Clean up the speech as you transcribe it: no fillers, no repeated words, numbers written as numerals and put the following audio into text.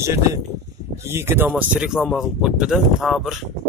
Jerde eki Damas reklama qılıp qoyıptı da, taǵı bir.